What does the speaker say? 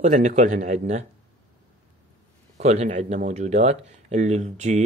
وذن كلهن عندنا موجودات. ال G.